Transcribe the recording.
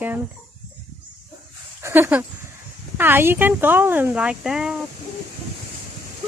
Ah, you can call him like that.